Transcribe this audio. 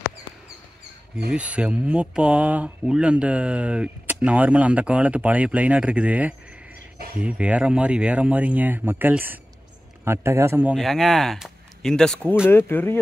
இது செம்மப்பா. உள்ள அந்த நார்மல் அந்த காலத்து பழைய பிளைனாட்டு இருக்குது. ஏ வேற மாதிரி வேற மாதிரிங்க மக்கள்ஸ், அட்டகாசம் போங்க. ஏங்க இந்த ஸ்கூலு பெரிய.